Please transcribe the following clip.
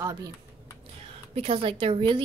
Obby. Because like they're really